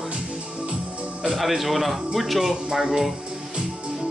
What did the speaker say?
Uit Arizona, Mucho Mango.